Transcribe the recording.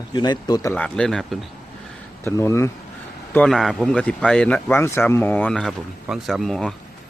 อยู่ในตัวตลาดเลยนะครับตัวนี้ ถนน ตัวหนาผมก็สิไปนะวังสามหมอนะครับผมวังสามหมอ